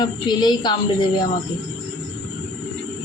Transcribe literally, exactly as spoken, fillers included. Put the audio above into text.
পেলেই কামড়ে দেবে আমাকে।